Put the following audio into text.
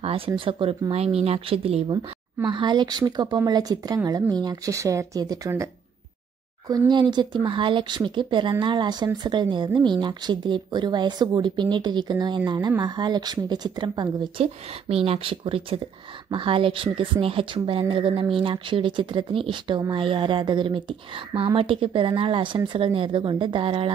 ആശംസാക്കുറിപ്പുമായി മീനാക്ഷി ദിലീപും മഹാലക്ഷ്മിക്കൊപ്പമുള്ള ചിത്രങ്ങളും മീനാക്ഷി ഷെയർ ചെയ്തിട്ടുണ്ട്. കുഞ്ഞനുജത്തി മഹാലക്ഷ്മിക്ക് പിറന്നാൾ ആശംസകൾ നേർന്ന് മീനാക്ഷി ദിലീപ്. ഒരു വയസ്സുകൂടി പിന്നിട്ടിരിക്കുന്നു എന്നാണ് മഹാലക്ഷ്മിയുടെ ചിത്രം പങ്കുവച്ച് മീനാക്ഷി കുറിച്ചത്. മഹാലക്ഷ്മിക്ക് സ്നേഹചുംബനം നൽകുന്ന മീനാക്ഷിയുടെ ചിത്രത്തിന് ഇഷ്ടവുമായി ആരാധകരുമെത്തി. മാമാട്ടിക്ക് പിറന്നാൾ ആശംസകൾ നേർന്നുകൊണ്ട് ധാരാളം.